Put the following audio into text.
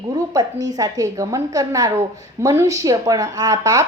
ગુરુ પત્ની સાથે ગમન કરનારો મનુષ્ય પણ આ પાપ.